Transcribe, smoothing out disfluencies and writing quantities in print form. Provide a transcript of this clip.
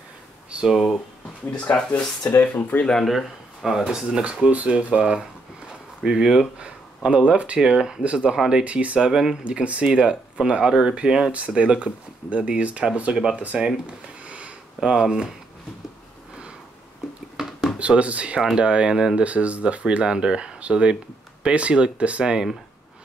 So we just got this today from Freelander. This is an exclusive review. On the left here, this is the Hyundai T7. You can see that from the outer appearance that these tablets look about the same. So this is Hyundai, and then this is the Freelander. So they basically look the same.